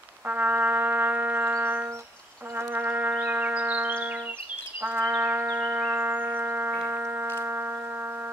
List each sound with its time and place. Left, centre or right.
0.3 s brass instrument: right
1.5 s music: right
5.0 s music: right
5.6 s a sound: right